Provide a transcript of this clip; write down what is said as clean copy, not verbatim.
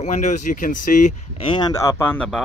Windows you can see, and up on the bow.